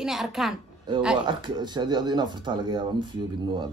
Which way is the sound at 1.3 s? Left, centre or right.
Centre.